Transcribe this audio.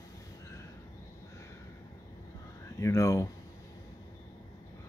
You know.